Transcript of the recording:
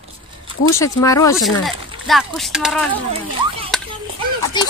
Кушать мороженое. Да, кушать мороженое. А ты